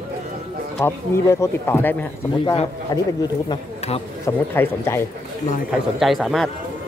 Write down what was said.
ขอมีเบอร์โทรติดต่อได้ไหมฮะสมมติว่าอันนี้เป็น YouTube นะ ครับ สมมติใครสนใจ ได้ ใครสนใจสามารถ